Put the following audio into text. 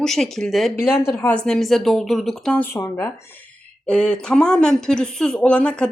Bu şekilde blender haznemize doldurduktan sonra tamamen pürüzsüz olana kadar.